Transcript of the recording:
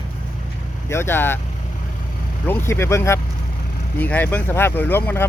เดี๋ยวจะ ลงคลิปไปเบิ้งครับ นี่ใครเบิ้งสภาพโดยรวมกันนะครับ